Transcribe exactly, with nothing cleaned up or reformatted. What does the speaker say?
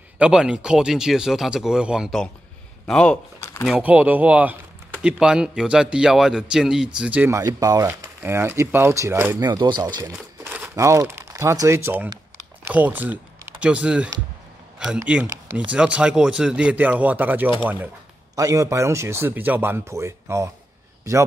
要不然你扣进去的时候，它这个会晃动。然后纽扣的话，一般有在 D I Y 的建议直接买一包啦，哎呀，一包起来没有多少钱。然后它这一种扣子就是很硬，你只要拆过一次裂掉的话，大概就要换了啊。因为白龙雪是比较蛮皮哦，比较。